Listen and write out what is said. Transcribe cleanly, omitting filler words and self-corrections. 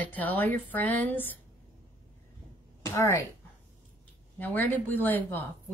Tell all your friends. All right. Now, where did we leave off?